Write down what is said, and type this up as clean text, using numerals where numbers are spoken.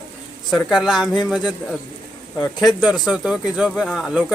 सरकारला आम्ही म्हणजे खेद दर्शवतो की जो लवकर.